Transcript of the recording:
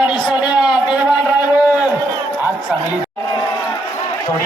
आणि सोन्या देवा ड्रायव्हर आज चांगली.